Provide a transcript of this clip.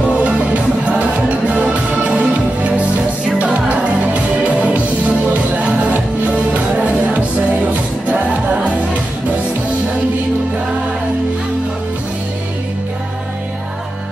Pagmamahal, hindi ka sasama. Gagawin ko ang lahat para lang sa'yo sinta. Basta't nandito ka, ako'y liligaya.